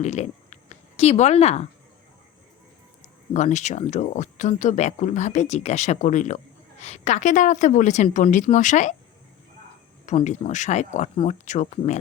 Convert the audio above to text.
বলিলেন, কি বল না? গণেশচন্দ্র অত্যন্ত ব্যাকুলভাবে জিজ্ঞাসা করিল, কাকে দাঁড়াতে বলেছেন পণ্ডিত মশাই? পণ্ডিত মশাই কটমট চোখ।